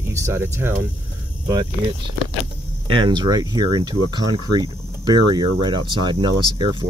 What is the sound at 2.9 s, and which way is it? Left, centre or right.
Speech, centre.